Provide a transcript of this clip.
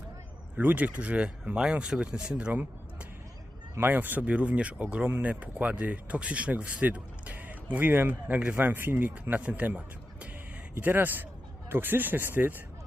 Ludzie, którzy mają w sobie ten syndrom, mają w sobie również ogromne pokłady toksycznego wstydu. Mówiłem, nagrywałem filmik na ten temat. I teraz toksyczny wstyd.